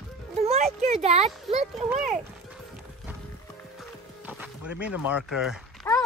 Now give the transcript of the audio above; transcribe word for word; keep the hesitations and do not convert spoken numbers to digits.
The marker, Dad. Look, it works. What do you mean a marker? Oh.